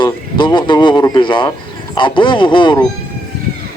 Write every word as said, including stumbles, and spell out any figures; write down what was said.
До вогневого рубежа або вгору.